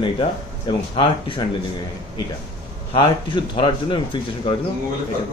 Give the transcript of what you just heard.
এটা, এবং hard tissue handling এটা, হার্ড টিস্যু ধরার জন্য এবং ফিক্সেশন করার জন্য এটা।